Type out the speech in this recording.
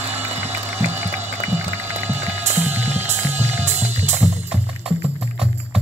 (no speech)